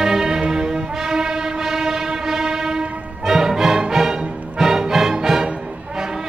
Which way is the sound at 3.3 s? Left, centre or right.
Centre.